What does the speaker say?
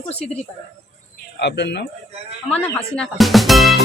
সিদ্রিপাড়া। আপনার নাম? আমার নাম হাসিনা খাতুন।